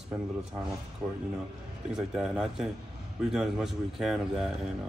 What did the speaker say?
Spend a little time off the court, things like that. And I think we've done as much as we can of that, and.